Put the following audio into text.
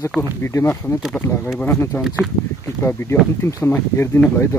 आजको भिडियोमा पनि तपाईँहरूलाई अगाडि बढाउन चाहन्छु, कृपया भिडियो अन्तिमसम्म हेरिदिनु होला है।